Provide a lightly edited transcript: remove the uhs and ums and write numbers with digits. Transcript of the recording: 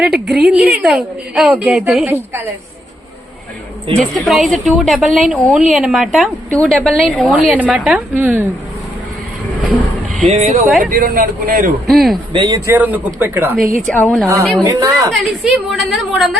Green తీస్తాం. Okay, అయితే colours. Just price 299 only అనమాట. 299 ఓన్లీ అనమాట. మేమేదో ఒకటి రెండు అనుకునేరు. 1000 చీర ఉంది కుప్ప ఇక్కడ. 1000 అవునా? నిన్న కలిసి 300 300.